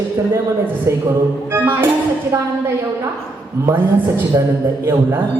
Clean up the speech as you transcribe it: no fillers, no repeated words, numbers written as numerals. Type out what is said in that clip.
तर द्या म्हणायचं सही करून. माया सच्चिदानंद येवला. माया सच्चिदानंद येवला.